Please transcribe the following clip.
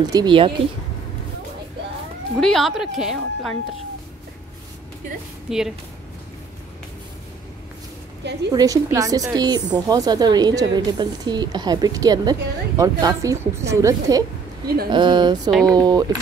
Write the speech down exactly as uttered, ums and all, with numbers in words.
भी आपकी। गुड़ी यहाँ पे रखे हैं प्लांटर। ये रहे। डेकोरेशन पीसेस की बहुत ज़्यादा रेंज अवेलेबल थी हैबिट के अंदर और काफ़ी खूबसूरत थे। सो।